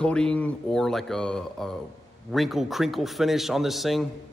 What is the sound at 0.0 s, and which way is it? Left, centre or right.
A man's voice, centre.